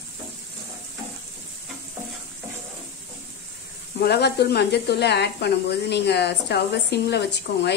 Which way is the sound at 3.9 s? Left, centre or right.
Left.